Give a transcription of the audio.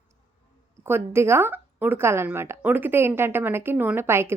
కొద్దిగా ఉడకాలన్నమాట. ఉడికితే ఏంటంటే మనకి నూనె పైకి.